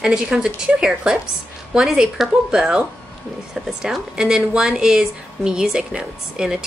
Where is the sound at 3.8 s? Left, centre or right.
Centre.